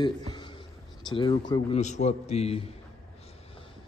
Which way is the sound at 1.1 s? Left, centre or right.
Centre.